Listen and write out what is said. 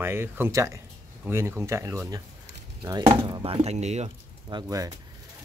Máy không chạy, nguyên không chạy luôn nhá. Đấy, cho bán thanh lý rồi, bác về.